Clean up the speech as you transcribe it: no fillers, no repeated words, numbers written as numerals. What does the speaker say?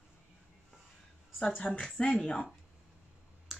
فصالتها مخزانيه.